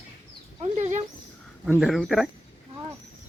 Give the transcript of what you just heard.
અંદર જામ. અંદર ઉતરાય. હા.